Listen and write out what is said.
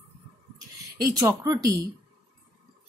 এই চক্রটি।